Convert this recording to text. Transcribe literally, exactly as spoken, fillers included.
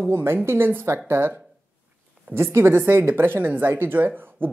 वो maintenance factor जिसकी वजह से डिप्रेशन एंजाइटी जो है वो।